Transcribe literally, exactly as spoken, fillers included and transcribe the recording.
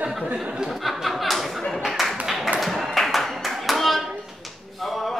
You want? I want.